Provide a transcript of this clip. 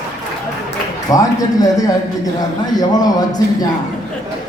பாக்கெட்டில் எதுக்கு அடிக்கிறாருன்னா எவ்வளோ வச்சிருக்கான்.